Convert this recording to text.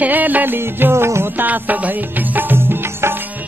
खेल लीजो तास भाई।